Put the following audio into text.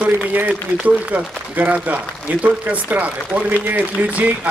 Который меняет не только города, не только страны, он меняет людей.